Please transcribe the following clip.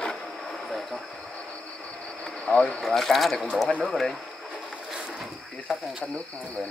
Về thôi. Thôi cá thì cũng đổ hết nước rồi đi. Chứ xách nước về.